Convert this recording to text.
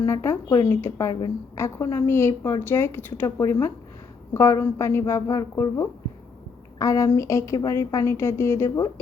রান্নাটা করে নিতে পারবেন। এখন আমি এই পর্যায়ে কিছুটা পরিমাণ গরম পানি ব্যবহার করব, আর আমি একেবারে পানিটা দিয়ে দেব।